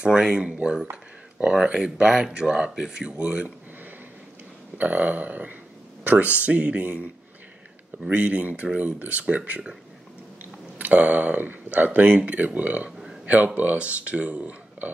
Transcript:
Framework or a backdrop, if you would, preceding reading through the scripture. I think it will help us to